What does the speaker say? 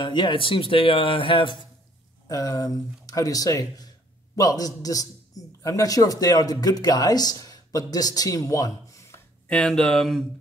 Yeah, it seems they have, how do you say? Well, this I'm not sure if they are the good guys, but this team won. And